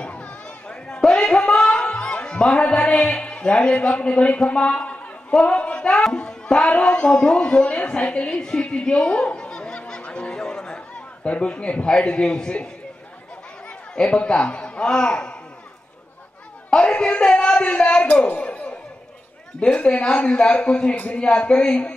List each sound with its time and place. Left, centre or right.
0.0 s chatter: left
0.8 s music: centre
5.4 s speech: left
9.8 s a sound: centre
11.2 s speech: left
13.7 s speech: centre
16.7 s a man's voice: left